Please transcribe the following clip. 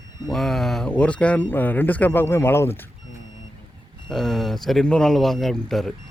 ஒரு ஸ்கேன் ரெண்டு ஸ்கேன் பார்க்கும்போது மழை வந்துட்டு. சரி இன்னொரு நாள் வாங்க அப்படின்ட்டாரு.